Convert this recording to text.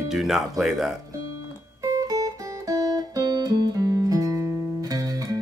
Do not play that.